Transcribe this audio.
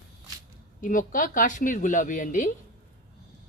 ఈ మొక్క కాశ్మీర్ గులాబీ అండి.